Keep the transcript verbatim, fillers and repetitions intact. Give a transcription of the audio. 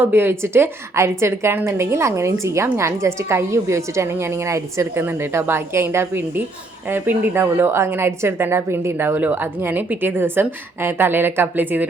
ഉപയോഗിച്ചിട്ട് അരിച്ചെടുക്കുകയാണെന്നുണ്ടെങ്കിൽ അങ്ങനെയും ചെയ്യാം. ഞാൻ ജസ്റ്റ് കൈ ഉപയോഗിച്ചിട്ട് തന്നെ ഞാനിങ്ങനെ അരിച്ചെടുക്കുന്നുണ്ട് കേട്ടോ. ബാക്കി അതിന്റെ ആ പിണ്ടി പിണ്ടി ഉണ്ടാവുമല്ലോ, അങ്ങനെ അരിച്ചെടുത്തതിന്റെ ആ പിണ്ടി ഉണ്ടാവുമല്ലോ, അത് ഞാൻ പിറ്റേ ദിവസം തലയിലൊക്കെ അപ്ലൈ ചെയ്ത്.